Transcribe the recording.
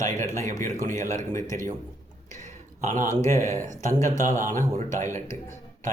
டாய்லெட்லாம் எப்படி இருக்குன்னு எல்லாருக்குமே தெரியும். ஆனால் அங்கே தங்கத்தால் ஆன ஒரு டாய்லெட்டு.